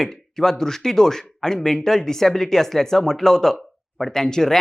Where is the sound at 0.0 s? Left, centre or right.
Centre.